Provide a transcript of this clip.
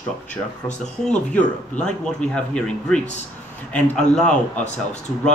Structure across the whole of Europe, like what we have here in Greece, and allow ourselves to